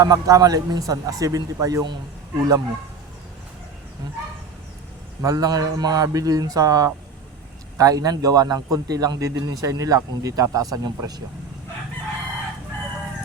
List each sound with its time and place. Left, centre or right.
0.0 s a man's voice: right
5.2 s a man's voice: right